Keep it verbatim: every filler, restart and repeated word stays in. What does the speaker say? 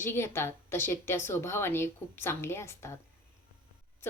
घेतात, तसेच त्या स्वभावाने खूप चांगले असतात.